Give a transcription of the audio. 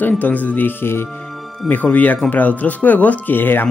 Entonces dije, mejor hubiera comprado otros juegos que eran